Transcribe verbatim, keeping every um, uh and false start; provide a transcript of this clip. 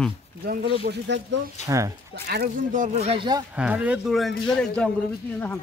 জঙ্গলে বসে থাকতো। হ্যাঁ। আরেকজন দরবেশ আইসা হ্যাঁ। মানে দৌড়াই দিছে এই জঙ্গলের ভিতরে।